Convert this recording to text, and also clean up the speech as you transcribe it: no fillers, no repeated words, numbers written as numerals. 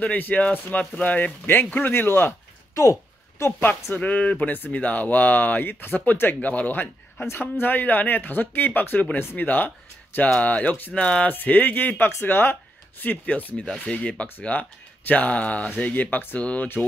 인도네시아 수마트라의 벵쿨루 딜러와 또 박스를 보냈습니다. 와, 이 다섯 번째인가 바로 한 3, 4일 안에 다섯 개의 박스를 보냈습니다. 자, 역시나 세 개의 박스가 수입되었습니다. 세 개의 박스가. 자, 세 개의 박스.